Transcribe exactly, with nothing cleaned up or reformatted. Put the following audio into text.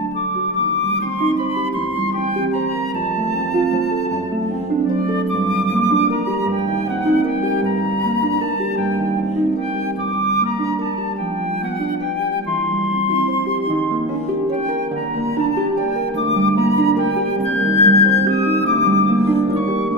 (no speech)